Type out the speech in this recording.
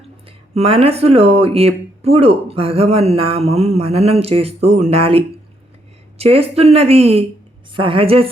మనసులో ఎప్పుడు భగవన్నామం మననం చేస్తూ ఉండాలి. చేస్తున్నది సహజ.